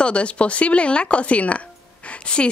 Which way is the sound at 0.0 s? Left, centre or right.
Left.